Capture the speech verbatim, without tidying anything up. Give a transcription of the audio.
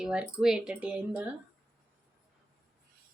వరకు eight thirty అయిందా?